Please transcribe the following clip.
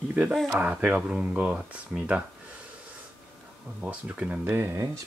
입에다, 아, 배가 부른 것 같습니다. 한번 먹었으면 좋겠는데.